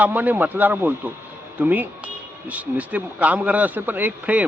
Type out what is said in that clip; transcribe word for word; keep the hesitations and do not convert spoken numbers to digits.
सामान्य मतदार बोलतो. तुम्ही नुसते काम करत असते, पण एक फ्रेम.